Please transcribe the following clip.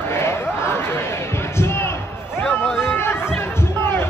بچه‌ها.